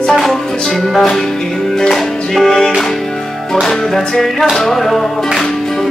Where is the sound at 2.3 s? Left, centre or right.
Centre.